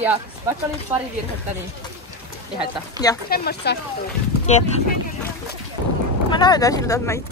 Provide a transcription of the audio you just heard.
Ja vaikka oli pari virhettä, niin ei haittaa. Ja. Semmoista sattuu. Jep. Mä näytän siltä, että mä.